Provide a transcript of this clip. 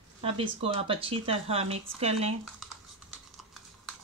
अब इसको आप अच्छी तरह मिक्स कर लें।